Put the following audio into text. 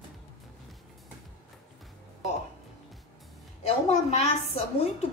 Ó, é uma massa muito